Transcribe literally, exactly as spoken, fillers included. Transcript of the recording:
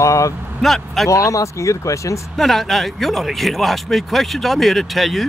Uh, No, okay. Well, I'm asking you the questions. No, no, no, you're not here to ask me questions. I'm here to tell you.